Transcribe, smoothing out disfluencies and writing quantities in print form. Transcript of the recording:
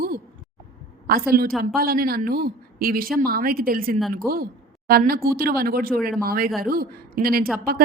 అసలు నువ్వు చంపాలని నన్ను ఈ విషయం మామయ్యకి తెలిసిందనుకో, కన్న కూతురు వనుగోడు చూడడు మామయ్య గారు. ఇంక నేను చెప్పక.